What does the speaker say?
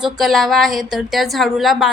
जो कलावा आहे तर त्या झाडूला.